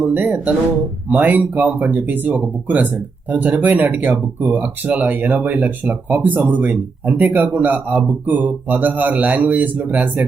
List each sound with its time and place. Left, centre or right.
0.0 s speech: right